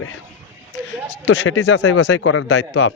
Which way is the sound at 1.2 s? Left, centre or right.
Left.